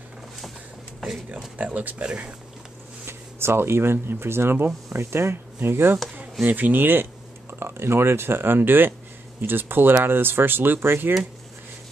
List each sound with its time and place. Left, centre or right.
1.6 s speech: right
3.1 s speech: right
6.4 s speech: right
7.5 s speech: right